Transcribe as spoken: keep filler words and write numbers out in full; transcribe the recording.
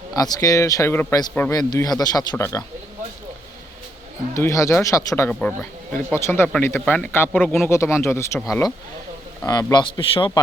আজকের শাড়িগুলোর প্রাইস পড়বে দুই হাজার সাতশো টাকা, দুই হাজার সাতশো টাকা পড়বে। যদি পছন্দ আপনারা নিতে পারেন। কাপড় গুণগত মান যথেষ্ট ভালো, ব্লাউজ পিস সহ।